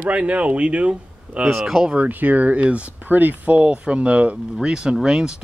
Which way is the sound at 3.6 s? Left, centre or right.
Right.